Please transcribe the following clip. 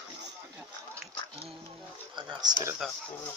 Bagaceira da porra.